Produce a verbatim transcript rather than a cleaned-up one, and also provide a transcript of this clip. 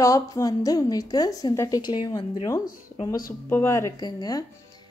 Top வந்து உங்களுக்கு சிந்தட்டிக்லேயும் வந்துடும். ரொம்ப சூப்பராக இருக்குங்க.